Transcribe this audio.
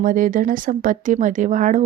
धनसंपत्तीमध्ये वाढ.